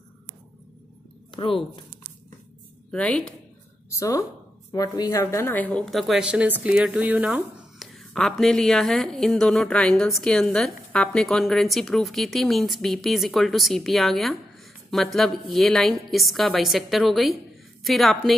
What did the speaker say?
Proved, right? So what we have done, I hope the question is clear to you now. आपने लिया है इन दोनों triangles के अंदर आपने कॉन्ग्रुएंसी प्रूव की थी, means BP is equal to CP आ गया, मतलब ये लाइन इसका बाइसेक्टर हो गई। फिर आपने